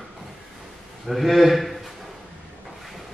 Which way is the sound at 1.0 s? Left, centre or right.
Centre.